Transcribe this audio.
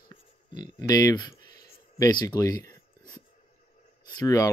Dave basically threw out